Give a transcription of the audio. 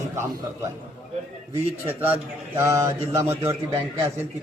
काम करतो आहे. विविध क्षेत्रात जिल्हा मध्यवर्ती बँके असेल.